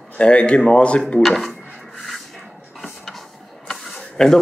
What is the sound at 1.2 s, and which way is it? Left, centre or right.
Drawer open or close, centre.